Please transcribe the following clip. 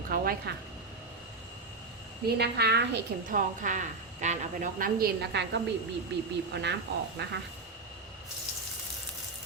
เขาไว้ค่ะ นี่นะคะเห็ดเข็มทองค่ะ การเอาไปน็อกน้ำเย็นแล้วการก็บีบบีบบีบบีบเอาน้ำออกนะคะ